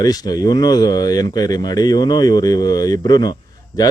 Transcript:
ಹರೀಶ್ ಇವನು ಎನ್ಕ್ವೈರಿ ಮಾಡಿ, ಇವನು ಇವರು ಇಬ್ರು.